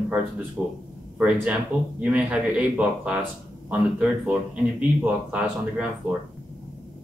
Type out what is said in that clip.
Parts of the school. For example, you may have your A block class on the third floor and your B block class on the ground floor.